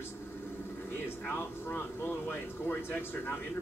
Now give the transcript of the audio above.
And he is out front, pulling away. It's Corey Texter now.